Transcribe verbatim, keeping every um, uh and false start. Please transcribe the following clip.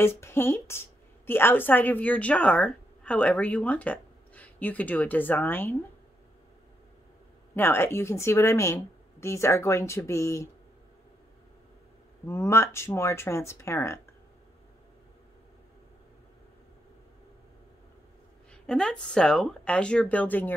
Is paint the outside of your jar however you want it. You could do a design. Now, you can see what I mean. These are going to be much more transparent. And that's so as you're building your